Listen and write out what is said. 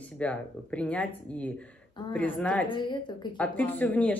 Себя принять и признать. Ты про это? Какие А ты все внешне.